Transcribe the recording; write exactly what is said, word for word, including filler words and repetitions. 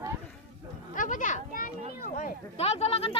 ए बजा। दाल।